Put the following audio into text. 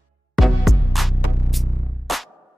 (no speech)